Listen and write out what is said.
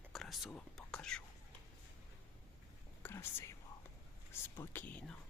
Красу вам покажу. Красиво, спокійно.